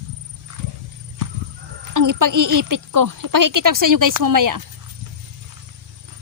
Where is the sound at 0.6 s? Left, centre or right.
Right.